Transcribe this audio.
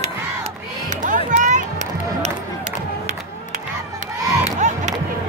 All right.